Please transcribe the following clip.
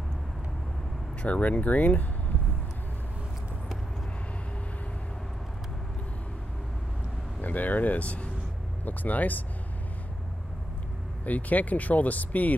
Try red and green. And there it is. Looks nice. Now you can't control the speed.